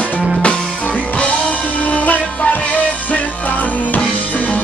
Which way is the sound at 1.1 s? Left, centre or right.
Left.